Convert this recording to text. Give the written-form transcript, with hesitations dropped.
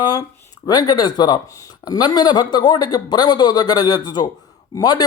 వెంకటేశ్వర, నమ్మిన భక్త కోటికి ప్రేమతో దగ్గర చేర్చుచు మాటి.